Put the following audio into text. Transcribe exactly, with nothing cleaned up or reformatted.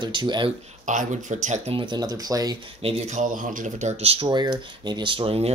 Two out, I would protect them with another play. Maybe a Call the Haunted of a Dark Destroyer, maybe a Stormy Mirror.